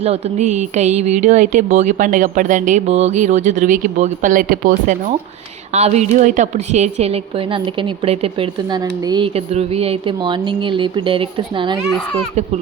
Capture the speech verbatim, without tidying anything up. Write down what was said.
అవుతుంది. ఇక ఈ వీడియో అయితే భోగి పండుగ అప్పటిదండి. భోగి రోజు ధృవికి భోగి పళ్ళు అయితే పోసాను. ఆ వీడియో అయితే అప్పుడు షేర్ చేయలేకపోయాను, అందుకని ఇప్పుడైతే పెడుతున్నానండి. ఇక ధృవి అయితే మార్నింగే లేపి డైరెక్ట్ స్నానానికి తీసుకొస్తే ఫుల్.